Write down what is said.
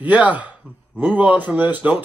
Yeah, move on from this. Don't